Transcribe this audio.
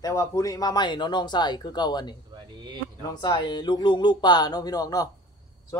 ແຕ່ວ່າຜູ້ນີ້ມາໃໝ່ເນາະ ນ້ອງຊາຍຄືເກົ່າອັນນີ້. ສະບາຍດີ ນ້ອງຊາຍລູກລຸງລູກປ້າເນາະພີ່ນ້ອງເນາະ. ສ່